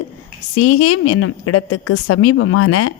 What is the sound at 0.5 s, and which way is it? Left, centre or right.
A woman's voice, left.